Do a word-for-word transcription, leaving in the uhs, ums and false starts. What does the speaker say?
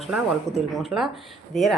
মশলা, অল্প তেল মশলা দিয়ে।